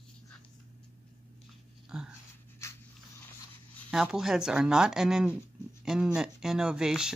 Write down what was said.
Appleheads are not an innovation.